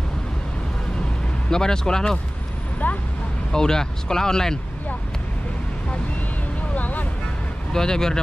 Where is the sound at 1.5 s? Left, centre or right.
Centre.